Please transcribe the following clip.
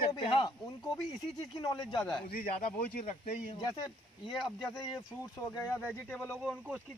भी, हाँ, उनको भी इसी चीज की नॉलेज ज्यादा है, उसी ज्यादा वही चीज रखते ही है। जैसे ये अब जैसे ये फ्रूट्स हो गए या वेजिटेबल हो गए, उनको उसकी।